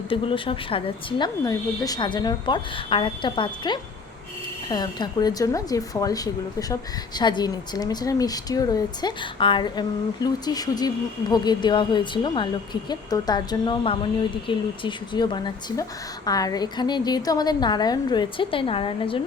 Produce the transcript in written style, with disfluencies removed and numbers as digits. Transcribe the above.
নৈবেদ্যগুলো সব সাজাচ্ছিলাম। নৈবেদ্য সাজানোর পর আর একটা পাত্রে ঠাকুরের জন্য যে ফল সেগুলোকে সব সাজিয়ে নিচ্ছিলাম। এছাড়া মিষ্টিও রয়েছে। আর লুচি সুজি ভোগে দেওয়া হয়েছিল মা লক্ষ্মীকে, তো তার জন্য মামনি ওইদিকে লুচি সুজিও বানাচ্ছিল। আর এখানে যেহেতু আমাদের নারায়ণ রয়েছে, তাই নারায়ণের জন্য।